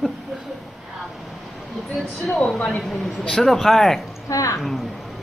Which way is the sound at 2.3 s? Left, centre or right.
Centre.